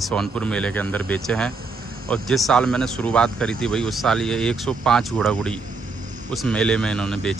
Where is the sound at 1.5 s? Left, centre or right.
Right.